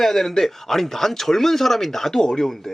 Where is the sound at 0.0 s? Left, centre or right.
Centre.